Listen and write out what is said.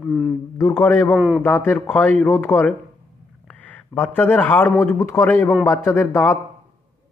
দূর করে এবং দাঁতের ক্ষয় রোধ করে। বাচ্চাদের হাড় মজবুত করে এবং বাচ্চাদের দাঁত।